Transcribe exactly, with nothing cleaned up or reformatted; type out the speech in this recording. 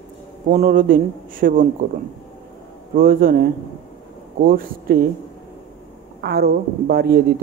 পনেরো দিন সেবন করুন। প্রয়োজনে কোর্সটি আরও বাড়িয়ে দিতে।